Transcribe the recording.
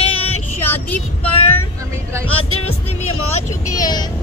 शादी पर आधे रास्ते में हम आ चुके हैं।